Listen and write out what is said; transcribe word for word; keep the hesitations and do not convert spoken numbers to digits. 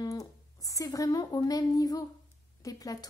C'est vraiment au même niveau, les plateaux.